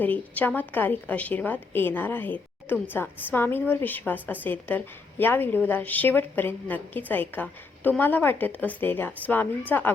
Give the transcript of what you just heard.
घरी चमत्कारिक आशीर्वाद येणार आहेत. तुमचा स्वामींवर विश्वास असेल तर या व्हिडिओला शेवटपर्यंत नक्कीच ऐका. तुम्हाला वाटत असलेल्या स्वामींचा.